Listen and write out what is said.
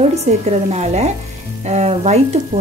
சேர்க்கறதுனால வயிற்று